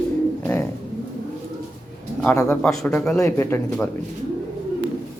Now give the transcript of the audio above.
হ্যাঁ, 8500 টাকা হলে এই পেয়ারটা নিতে পারবেন।